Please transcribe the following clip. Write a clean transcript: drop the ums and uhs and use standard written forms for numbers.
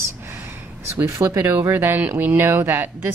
So we flip it over, then we know that this